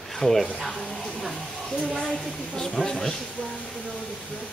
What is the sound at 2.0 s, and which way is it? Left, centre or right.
A woman's voice, centre.